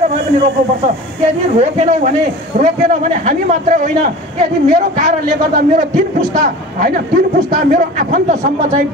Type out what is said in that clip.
भए पनि रोक्नुपर्छ। यदि रोकेनौँ भने हामी मात्रै होइन, यदि मेरो कारणले गर्दा मेरो तीन पुस्ता होइन, तीन पुस्ता मेरो आफन्तसम्म चाहिँ।